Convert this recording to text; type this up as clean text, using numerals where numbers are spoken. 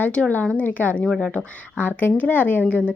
ഉള്ളതാണെന്ന് എനിക്ക് അറിഞ്ഞുകൂടാ കേട്ടോ. ആർക്കെങ്കിലും അറിയാമെങ്കിൽ ഒന്ന്.